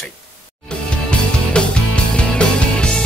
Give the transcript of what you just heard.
はい。